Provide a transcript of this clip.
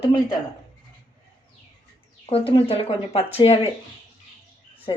கொத்தமல்லி தழை கொஞ்சம் பச்சையாகவே.